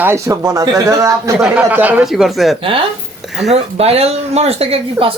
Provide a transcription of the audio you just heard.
I সব bonus, আপনি তো হেলা চার বেশি করছেন। হ্যাঁ, আমরা ভাইরাল মানুষ থেকে কি পাস।